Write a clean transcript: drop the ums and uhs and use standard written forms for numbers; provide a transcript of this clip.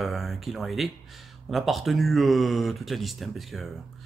qui l'ont aidé. On n'a pas retenu toute la liste, hein, parce que.